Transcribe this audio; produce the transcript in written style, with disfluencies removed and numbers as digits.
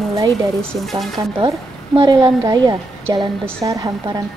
Mulai dari Simpang Kantor, Marelan Raya, Jalan Besar Hamparan.